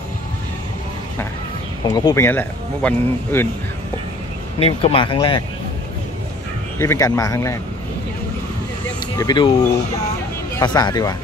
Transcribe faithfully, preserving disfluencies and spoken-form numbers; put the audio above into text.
นะผมก็พูดไปงั้นแหละว่าวันอื่น นี่ก็มาครั้งแรก นี่เป็นการมาครั้งแรก เดี๋ยวไปดู ปราสาทดีกว่า